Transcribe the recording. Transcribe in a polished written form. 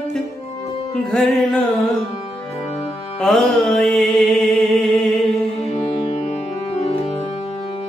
घर ना आए।